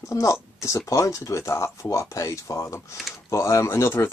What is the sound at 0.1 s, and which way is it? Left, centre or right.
Speech, left.